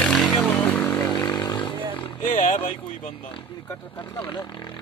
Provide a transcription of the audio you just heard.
ठीक है, ये है भाई कोई बंदा। कटता भले।